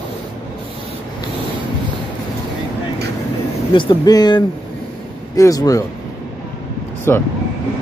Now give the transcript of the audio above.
Mr. Ben Israel, sir.